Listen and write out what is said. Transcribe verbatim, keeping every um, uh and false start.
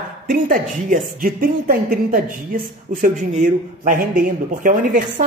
trinta dias, de trinta em trinta dias, o seu dinheiro vai rendendo, porque é o aniversário.